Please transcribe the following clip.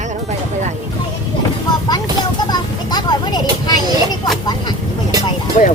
กันไปไปไหน บอกฝันเกี่ยวก็บ่ไปตัดอ้อยเมื่อเดี๋ยวไห้ในความฝันไห้บ่อยากไปล่ะ บ่อยาก